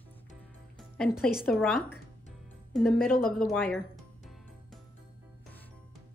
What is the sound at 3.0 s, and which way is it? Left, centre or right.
Speech, left.